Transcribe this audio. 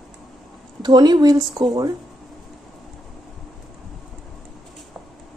Dhoni will score.